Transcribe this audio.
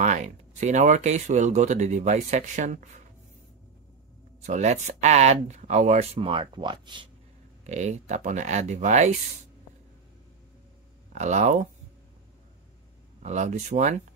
Fine. So in our case, we'll go to the device section. So let's add our smartwatch. Okay, tap on the add device. Allow this one.